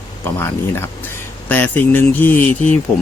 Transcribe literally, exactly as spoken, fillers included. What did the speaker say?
ประมาณนี้นะครับ แต่สิ่งหนึ่งที่ที่ผม